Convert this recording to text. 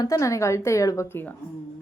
ಅಂತ ನನಗೆ ಅಳತೆ ಹೇಳ್ಬೇಕೀಗ.